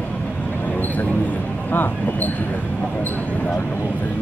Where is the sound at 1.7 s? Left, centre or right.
Left.